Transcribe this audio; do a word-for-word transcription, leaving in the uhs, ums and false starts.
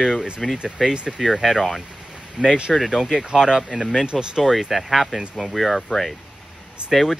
Is we need to face the fear head on. Make sure to don't get caught up in the mental stories that happens when we are afraid. Stay with